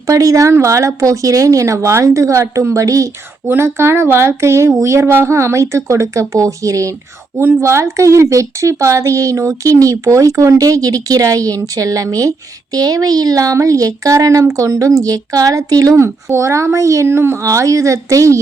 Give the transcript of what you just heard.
இப்படிதான் வாழப்போகிறேன் என வாழ்ந்து காட்டும்படி உனக்கான வாழ்க்கையை உயர்வாக அமைத்து கொடுக்கப் போகிறேன். உன் வாழ்க்கையில் வெற்றி பாதையை நோக்கி நீ போய்கொண்டே இருக்கிறாய் என் செல்லமே. தேவையில்லாமல் எக்காரணம் கொண்டும் எக்காலத்திலும் பொறாமை என்னும் ஆயுதத்தை